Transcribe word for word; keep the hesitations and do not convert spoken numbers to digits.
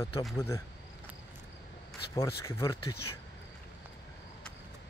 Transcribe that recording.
Da to bude sportski vrtić.